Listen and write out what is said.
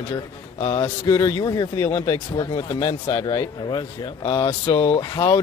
Scooter, you were here for the Olympics working with the men's side, right? I was, yeah. So how